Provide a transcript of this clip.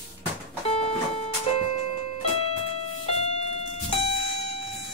(no speech)